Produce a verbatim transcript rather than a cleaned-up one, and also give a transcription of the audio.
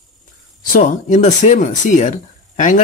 So in the same, see here, angle.